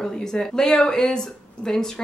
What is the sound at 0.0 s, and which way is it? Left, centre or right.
Speech, centre.